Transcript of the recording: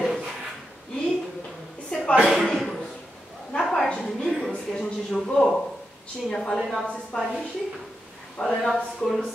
E separa em micros. Na parte de micros que a gente jogou, tinha Phalaenopsis parishi, Phalaenopsis cornus.